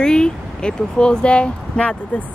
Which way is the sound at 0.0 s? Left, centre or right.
Centre.